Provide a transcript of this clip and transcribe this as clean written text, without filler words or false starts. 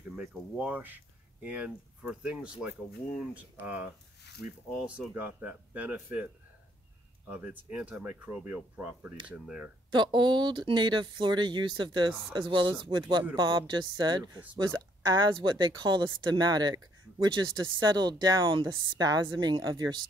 You can make a wash, and for things like a wound, we've also got that benefit of its antimicrobial properties in there. The old native Florida use of this, as well as with what Bob just said, was as what they call a stomachic, which is to settle down the spasming of your stomach.